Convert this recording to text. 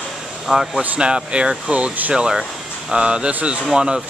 AquaSnap air-cooled chiller. This is one of